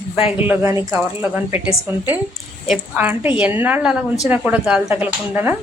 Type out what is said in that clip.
బ్యాగుల్లో కానీ కవర్లో కానీ పెట్టేసుకుంటే అంటే ఎన్నాళ్ళు అలా ఉంచినా కూడా గాలి తగలకుండా.